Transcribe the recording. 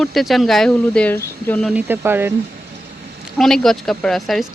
করতে চান গায়ে হলুদের জন্য নিতে পারেন। অনেক গজ কাপড় আছে। আর।